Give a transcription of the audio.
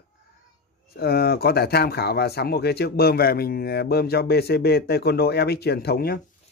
Có thể tham khảo và sắm một cái chiếc bơm về mình bơm cho BCB Taekwondo FX truyền thống nhé.